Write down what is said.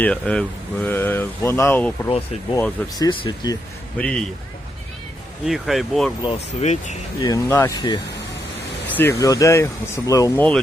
Вона просить Бога за всі святі мрії. І хай Бог благословить і наші всіх людей, особливо молодь.